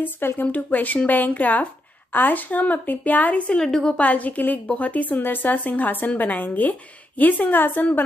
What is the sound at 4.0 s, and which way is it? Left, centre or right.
A woman's voice, left.